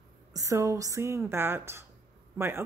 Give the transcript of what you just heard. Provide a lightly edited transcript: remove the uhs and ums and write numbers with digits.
So seeing that my